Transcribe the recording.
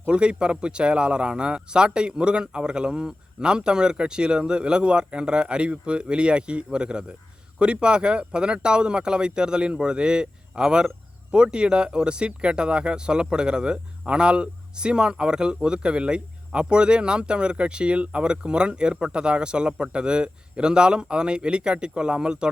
கொள்கை பரப்பு செயலாளரான சாட்டை முருகன் அவர்களும் நாம் தமிழர் கட்சியிலிருந்து விலகுவார் என்ற அறிவிப்பு வெளியாகி வருகிறது. குறிப்பாக 18வது மக்களவைத் தேர்தலின் பொழுதே அவர் போட்டியிட ஒரு சீட் கேட்டதாக சொல்லப்படுகிறது. ஆனால் சீமான் அவர்கள் ஒதுக்கவில்லை. அப்பொழுதே நாம் தமிழர் கட்சியில் அவருக்கு முரண் ஏற்பட்டதாக சொல்லப்பட்டது. இருந்தாலும் அதனை வெளிக்காட்டிக் கொள்ளாமல்.